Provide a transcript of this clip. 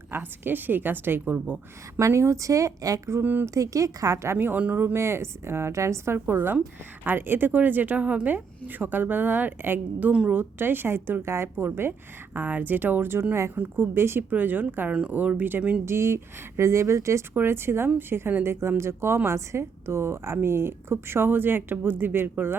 আজকে সেই কাজটাই করব। মানে হচ্ছে এক রুম থেকে খাট আমি অন্য রুমে ট্রান্সফার করলাম। আর এতে করে যেটা হবে, সকালবেলার একদম রোদটাই সাহিত্যর গায়ে পড়বে, আর যেটা ওর জন্য এখন খুব বেশি প্রয়োজন, কারণ ওর vitamin D level test করেছিলাম, সেখানে দেখলাম যে কম আছে। তো আমি খুব সহজে একটা বুদ্ধি বের করলাম।